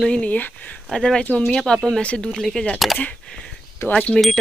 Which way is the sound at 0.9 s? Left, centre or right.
Centre.